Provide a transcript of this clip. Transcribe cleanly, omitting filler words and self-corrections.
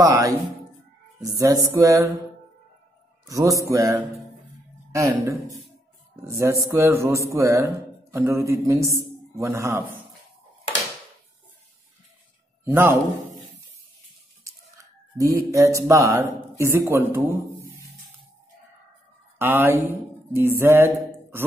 Pi z square rho square and z square rho square under root, it means 1/2. Now dH bar is equal to I dz.